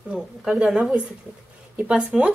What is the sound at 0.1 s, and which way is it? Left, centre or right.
Speech, centre.